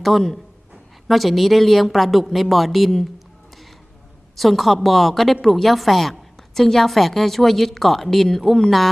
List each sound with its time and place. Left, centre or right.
0.0 s a woman's voice: centre
4.4 s a woman's voice: centre